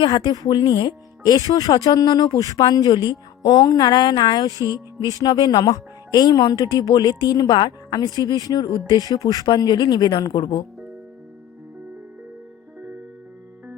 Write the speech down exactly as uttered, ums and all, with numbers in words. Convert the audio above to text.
হাতে ফুল নিয়ে এসো সচন্দন পুষ্পাঞ্জলি ওং নারায়ণায়সী বিষ্ণবে নমঃ এই মন্ত্রটি বলে তিনবার আমি শ্রীবিষ্ণুর উদ্দেশ্যে পুষ্পাঞ্জলি নিবেদন করব।